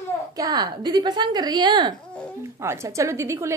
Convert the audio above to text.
क्या दीदी परेशान कर रही है? अच्छा चलो दीदी को ले।